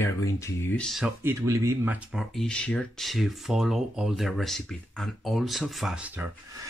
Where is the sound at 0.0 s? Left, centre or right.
Centre.